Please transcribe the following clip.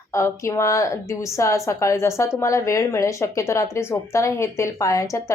किंवा दिवसा सकाळी जसा तुम्हाला वेळ मिळेल, शक्यतो रात्री झोपताना हे तेल पायांच्या.